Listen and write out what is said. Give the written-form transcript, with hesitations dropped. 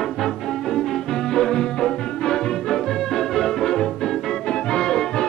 (no speech)